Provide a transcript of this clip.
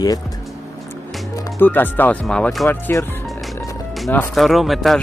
Тут осталось мало квартир. На втором этаже.